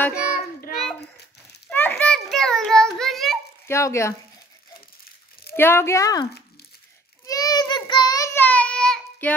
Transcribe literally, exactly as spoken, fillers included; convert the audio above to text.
क्या हो गया, क्या हो गया? क्या?